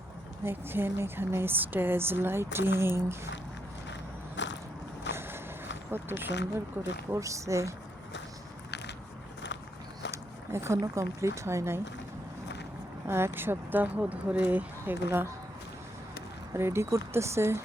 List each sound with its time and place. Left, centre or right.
0.4 s speech: right
5.9 s speech: right
7.1 s speech: right
10.1 s a sound: right
10.9 s speech: right
13.1 s speech: right
16.6 s speech: right